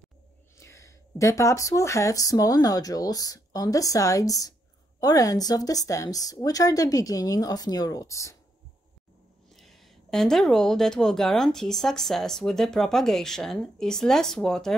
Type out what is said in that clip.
The pups will have small nodules on the sides or ends of the stems, which are the beginning of new roots. And the rule that will guarantee success with the propagation is less water.